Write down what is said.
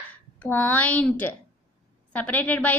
point. Separated by